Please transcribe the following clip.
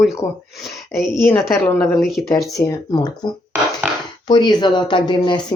І натерла на великій терці моркву. Порізала так дрібнесенько.